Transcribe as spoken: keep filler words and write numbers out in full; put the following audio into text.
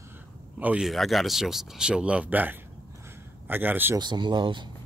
Oh yeah, I gotta show, show love back. I gotta show some love.